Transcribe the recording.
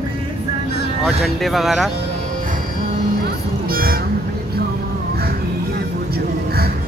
और झंडे वगैरह।